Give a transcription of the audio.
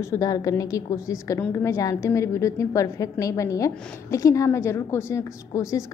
सुधार करने की कोशिश करूँगी। मैं जानती हूँ मेरी वीडियो इतनी परफेक्ट नहीं बनी है, लेकिन हाँ मैं ज़रूर कोशिश।